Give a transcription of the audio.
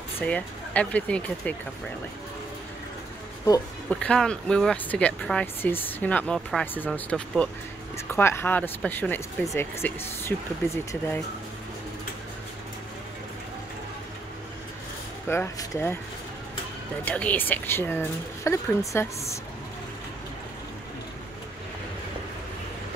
Here, everything you can think of really. But we can't, we were asked to get prices, you know, more prices on stuff, but it's quite hard, especially when it's busy, because it's super busy today. We're after the doggy section for the princess.